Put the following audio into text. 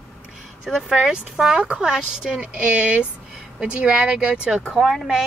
So the first fall question is, would you rather go to a corn maze